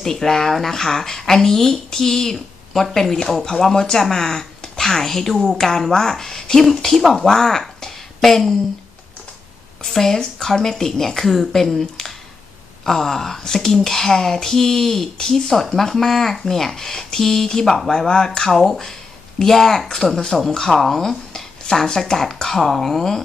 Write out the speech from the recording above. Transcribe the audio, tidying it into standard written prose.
ติกแล้วนะคะ อันนี้ที่มดเป็นวิดีโอเพราะว่ามดจะมาถ่ายให้ดูกันว่าที่บอกว่าเป็น Fresh Cosmetic เนี่ยคือเป็น สกินแคร์ที่สดมากๆเนี่ยที่บอกไว้ว่าเขา แยกส่วนผสมของสารสกัดของ